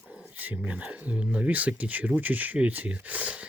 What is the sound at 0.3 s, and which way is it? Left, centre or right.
Speech, right.